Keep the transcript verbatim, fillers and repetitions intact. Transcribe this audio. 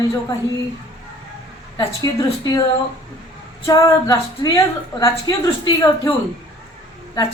जो काही राजकीय दृष्टीच्या राष्ट्रीय राजकीय दृष्टी ठेवून.